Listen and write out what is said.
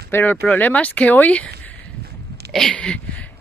Pero el problema es que hoy